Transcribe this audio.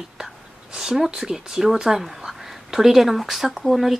いた下柘次郎左衛門は砦の木柵を乗り。